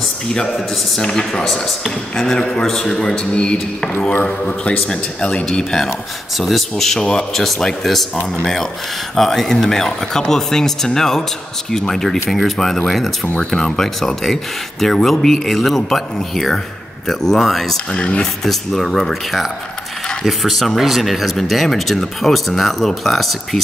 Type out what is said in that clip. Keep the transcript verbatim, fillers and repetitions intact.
Speed up the disassembly process. And then of course you're going to need your replacement L E D panel. So this will show up just like this on the mail, uh, in the mail. A couple of things to note, excuse my dirty fingers by the way, that's from working on bikes all day. There will be a little button here that lies underneath this little rubber cap. If for some reason it has been damaged in the post and that little plastic piece